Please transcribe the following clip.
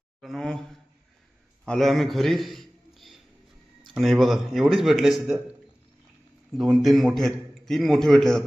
मित्रांनो, आलोय आम्ही घरी आणि हे बघा, एवढीच भेटले सध्या. दोन तीन मोठे आहेत, तीन मोठे भेटले.